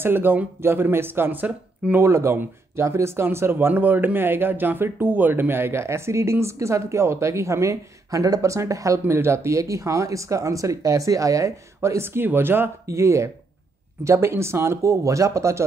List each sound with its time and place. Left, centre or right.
0.0 s speech: right
2.0 s speech: right